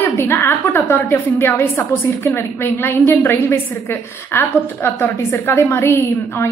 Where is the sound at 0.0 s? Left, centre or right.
Left.